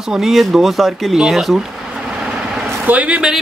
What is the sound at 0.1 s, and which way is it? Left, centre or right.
Speech, centre.